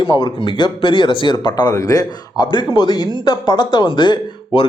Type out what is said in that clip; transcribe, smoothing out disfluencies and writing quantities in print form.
அவருக்கு மிகப்பெரிய ரசிகர் பட்டாளம் இருக்குது. அப்படி இருக்கும்போது இந்த படத்தை வந்து ஒரு